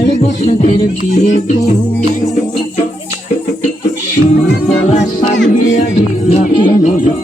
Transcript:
বসন্তের বিয়ে গো। শিমুল পলাশ সাজবে আজ নাকি।